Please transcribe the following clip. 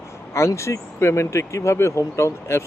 আংশিক পেমেন্টে কিভাবে হোমটাউন অ্যাপস।